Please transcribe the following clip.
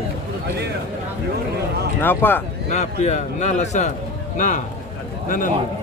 Napa నా నా లస నా.